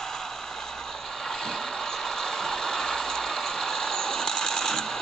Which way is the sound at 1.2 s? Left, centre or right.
Centre.